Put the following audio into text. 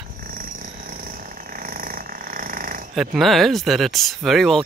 It knows that it's very well